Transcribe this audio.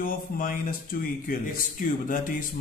Of minus 2 equal x cube, that is.